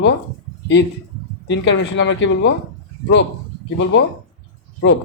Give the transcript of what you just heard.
ইথ। 3 carbon বিশিষ্ট আমরা কি বলবো? প্রোপ। কি বলবো? প্রোপ।